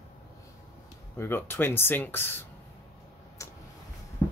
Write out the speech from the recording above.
We've got twin sinks.